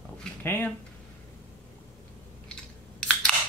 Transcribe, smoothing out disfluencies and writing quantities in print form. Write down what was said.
Open the can.